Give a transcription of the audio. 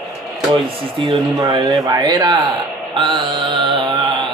He insistido en una nueva era.